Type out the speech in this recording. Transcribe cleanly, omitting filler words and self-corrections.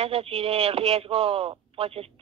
Así de riesgo, pues.